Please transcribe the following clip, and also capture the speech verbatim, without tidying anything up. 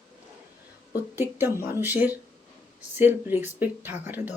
প্রত্যেকটা মানুষের self respect থাকাটা দরকার।